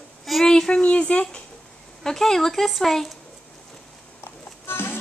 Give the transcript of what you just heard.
You ready for music? Okay, look this way.